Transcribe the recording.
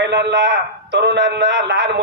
महिलांना, तरुणांना, लहान.